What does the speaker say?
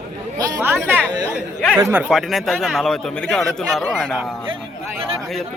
Friends, మరి 49,000, 49గా అడుగుతున్నారు. ఆయన బాగా చెప్తున్నారు.